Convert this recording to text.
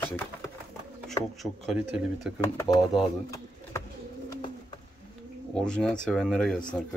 Yüksek. Çok çok kaliteli bir takım Bağdat'ı. Orijinal sevenlere gelsin arkadaşlar.